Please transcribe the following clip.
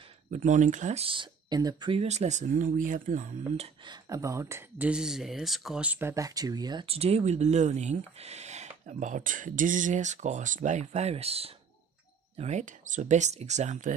Good morning, class. In the previous lesson, we have learned about diseases caused by bacteria. Today, we'll be learning about diseases caused by virus. Alright, so best example.